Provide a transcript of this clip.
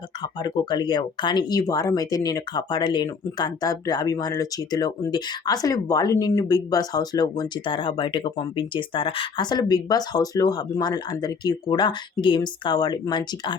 కాపాడుకోగలిగావు. కానీ ఈ వారం అయితే నేను కాపాడలేను. ఇంకంతా అభిమానుల చేతిలో ఉంది. అసలు వాళ్ళు నిన్ను బిగ్ బాస్ హౌస్లో ఉంచుతారా, బయటకు పంపించేస్తారా? అసలు బిగ్ బాస్ హౌస్లో అభిమానులు అందరికీ కూడా గేమ్స్ కావాలి, మంచి.